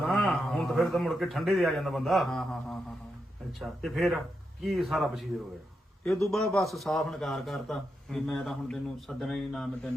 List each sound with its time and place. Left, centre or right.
0.0 s a man's voice: centre